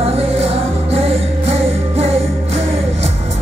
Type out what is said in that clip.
Hey, hey, hey, hey.